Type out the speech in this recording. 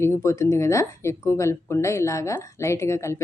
విరిగిపోతుంది కదా, ఎక్కువ కలుపుకుండా ఇలాగా లైట్గా కలిపి.